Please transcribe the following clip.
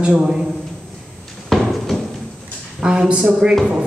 Joy. I am so grateful.